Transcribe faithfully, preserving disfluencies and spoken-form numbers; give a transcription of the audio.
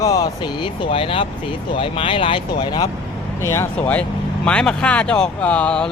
ก็สีสวยนะครับ สีสวยไม้ลายสวยนะครับนี่ฮะสวยไม้มะค่าจะออกเอ่อ